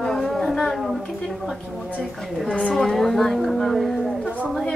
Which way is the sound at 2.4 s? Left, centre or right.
Centre.